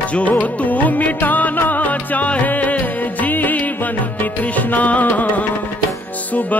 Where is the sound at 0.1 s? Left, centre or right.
Left.